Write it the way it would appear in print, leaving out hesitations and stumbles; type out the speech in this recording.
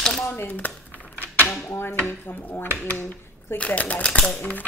Come on in. Come on in. Come on in. Click that like button.